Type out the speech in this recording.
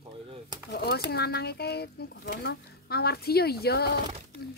Oh, sing lanange kae Gorono Mawardi yo iya.